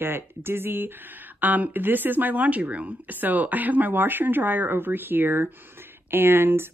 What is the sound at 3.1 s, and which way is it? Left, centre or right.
Speech, right.